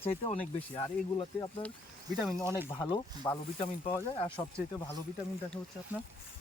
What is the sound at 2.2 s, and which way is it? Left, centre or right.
Speech, centre.